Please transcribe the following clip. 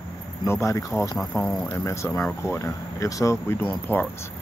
Nobody calls my phone and mess up my recording. If so, we doing parts.